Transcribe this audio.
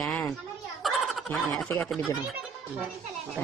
Yan. Yan, yan. Sige, ate, video mo.